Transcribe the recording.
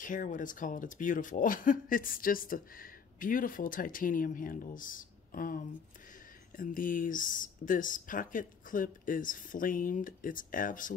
Care what it's called. It's beautiful. It's just a beautiful titanium handles. And this pocket clip is flamed. It's absolutely